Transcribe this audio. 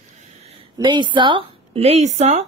ليس.